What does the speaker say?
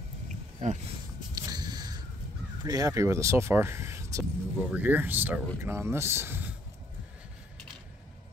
Yeah, pretty happy with it so far. Let's move over here, start working on this.